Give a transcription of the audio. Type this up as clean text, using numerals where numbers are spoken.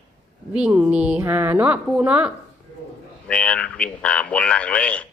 วิ่งนี่หาเนาะปูเนาะ แม่นวิ่งหาบนล่างเลย